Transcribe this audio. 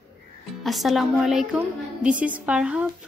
Assalamu alaikum, this is Farha.